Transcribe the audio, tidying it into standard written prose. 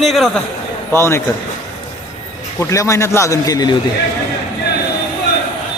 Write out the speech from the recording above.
Acre होता. 0.75 acre. कुठल्या महिन्यात लागण केलेली होती?